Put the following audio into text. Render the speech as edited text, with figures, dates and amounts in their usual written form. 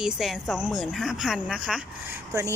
425,000 นะคะ ตัวนี้